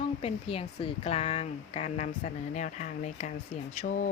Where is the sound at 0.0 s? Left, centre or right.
Left.